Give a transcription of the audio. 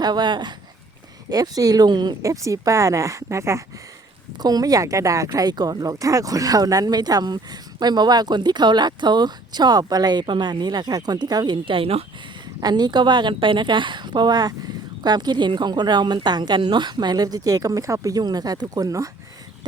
ว่า FC ลุง FC ป้าน่ะนะคะ คงไม่อยากจะด่าใครก่อนหรอกถ้าคนเรานั้นไม่ทำไม่มาว่าคนที่เขารักเขาชอบอะไรประมาณนี้แหละค่ะ คนที่เขาเห็นใจเนาะ อันนี้ก็ว่ากันไปนะคะ เพราะว่าความคิดเห็นของคนเรามันต่างกันเนาะหมายเริ่มเจเจก็ไม่เข้าไปยุ่งนะคะ ทุกคนเนาะ